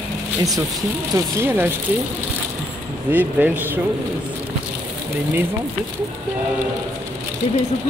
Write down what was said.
Et Sophie, elle a acheté des belles choses. Les maisons de poupées. Les maisons.